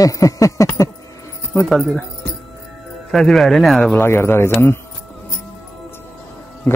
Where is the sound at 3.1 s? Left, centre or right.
Centre.